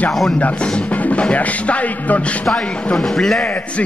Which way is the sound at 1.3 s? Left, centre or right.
Left.